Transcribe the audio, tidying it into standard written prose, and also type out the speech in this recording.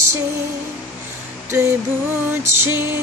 对不起。